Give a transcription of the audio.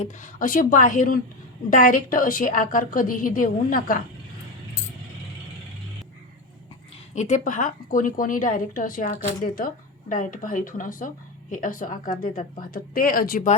असे बाहेरून डायरेक्ट असे आकार कधीही देऊ नका. इथे पहा, कोणी कोणी डायरेक्ट असे आकार देतं, डायरेक्ट पहा इथून असं हे असं आकार देतात पहा, तर ते अजिबात.